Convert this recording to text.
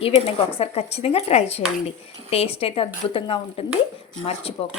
ఈ విధంగా ఒకసారి ఖచ్చితంగా ట్రై చేయండి. టేస్ట్ అయితే అద్భుతంగా ఉంటుంది. మర్చిపోకుండా.